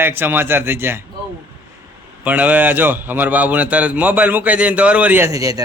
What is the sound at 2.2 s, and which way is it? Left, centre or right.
A man's voice, centre.